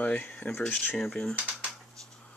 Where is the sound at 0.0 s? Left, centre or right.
Left.